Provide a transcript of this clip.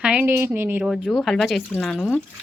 Hi అండి, నేను ఈరోజు హల్వా చేస్తున్నాను.